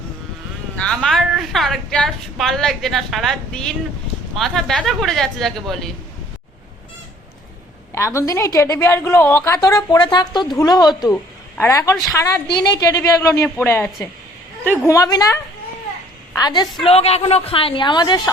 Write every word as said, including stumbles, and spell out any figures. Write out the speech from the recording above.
আমার আর আর ভাল লাগছে না, সারা দিন মাথা ব্যথা করে যাচ্ছে যাকে বলে। এতদিন এই টেডি বিয়ারগুলো অকাতরে পড়ে থাকতো, ধুলো হতো, আর এখন সারা দিন এই টেডি বিয়ারগুলো নিয়ে পড়ে আছে। তুই ঘুমাবি না? আজের শ্লোক এখনো খায়নি আমাদের।